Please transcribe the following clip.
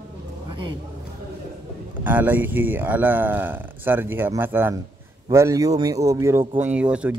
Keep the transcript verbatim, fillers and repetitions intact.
Alaihi ala sarjiha masalan bal yumi'u bi ruku'i wa sujudi.